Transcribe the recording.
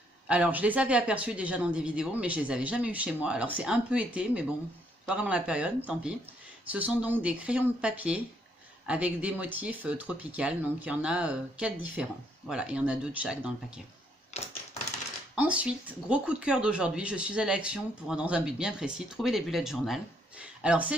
Alors, je les avais aperçus déjà dans des vidéos, mais je les avais jamais eus chez moi. Alors, c'est un peu été, mais bon, pas vraiment la période, tant pis. Ce sont donc des crayons de papier avec des motifs tropicaux. Donc, il y en a 4 différents. Voilà, il y en a 2 de chaque dans le paquet. Ensuite, gros coup de cœur d'aujourd'hui, je suis à l'Action pour, dans un but bien précis, trouver les bullet journal. Alors, ces